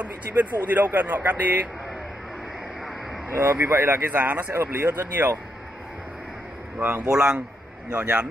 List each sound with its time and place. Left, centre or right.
0.0 s speech: right
3.3 s speech: right
4.1 s speech: right
4.6 s speech: right
7.0 s a man's voice: centre